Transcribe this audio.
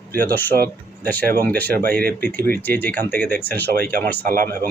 প্রিয় দর্শক, দেশে এবং দেশের বাইরে পৃথিবীর যে যেখান থেকে দেখছেন সবাইকে আমার সালাম এবং।